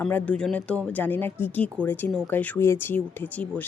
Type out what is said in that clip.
আমরা দুজনে তো জানি না কি কি করেছি, নৌকায় শুয়েছি, উঠেছি, বসে।